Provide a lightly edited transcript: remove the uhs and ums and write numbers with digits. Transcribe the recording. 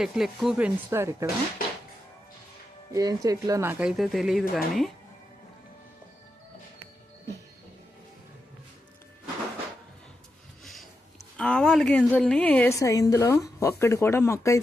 చెట్లు ఎక్కువ పెంచుతారు ఇక్కడ. ఏం చెట్లో నాకైతే తెలియదు కానీ. ఆవాల గింజల్ని వేసా ఇందులో, ఒక్కటి కూడా మొక్క.